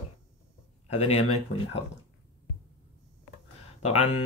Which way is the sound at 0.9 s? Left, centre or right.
Left.